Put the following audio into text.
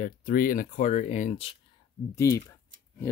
3 1/4 inch deep.